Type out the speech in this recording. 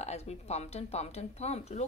As we pumped and pumped and pumped. Look.